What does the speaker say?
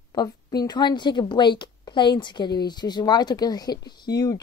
But I've been trying to take a break playing Security Breach, which is why I took a huge